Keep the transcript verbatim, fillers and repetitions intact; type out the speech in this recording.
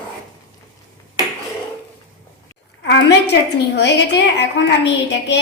আমের চাটনি হয়ে গেছে। এখন আমি এটাকে।